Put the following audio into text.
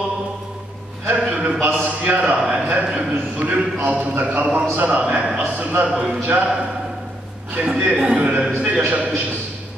Her türlü baskıya rağmen, her türlü zulüm altında kalmamıza rağmen asırlar boyunca kendi yörelerimizde yaşatmışız.